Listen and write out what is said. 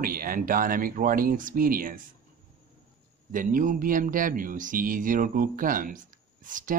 And dynamic riding experience. The new BMW CE02 comes